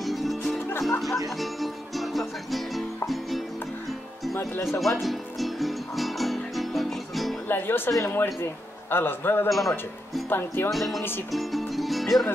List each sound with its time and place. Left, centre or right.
0.0 s music: centre
4.6 s music: centre
7.4 s a man's voice: left
9.5 s a man's voice: centre
10.3 s a man's voice: left
10.7 s a man's voice: centre